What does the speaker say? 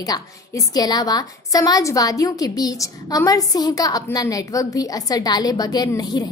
इसके अलावा समाजवादियों के बीच अमर सिंह का अपना नेटवर्क भी असर डाले बगैर नहीं।